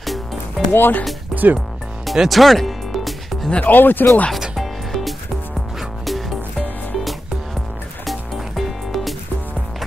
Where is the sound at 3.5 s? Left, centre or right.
Left.